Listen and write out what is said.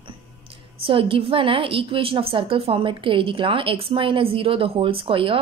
So கிவனை equation of circle ஃபார்மேட்க்கு எழுதிக்கலாம். X minus 0 the whole square.